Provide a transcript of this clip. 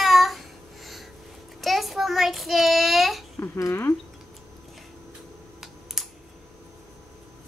This for my chair. Mm-hmm.